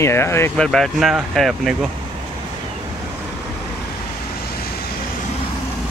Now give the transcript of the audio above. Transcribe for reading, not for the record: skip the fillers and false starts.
है यार, एक बार बैठना है अपने को।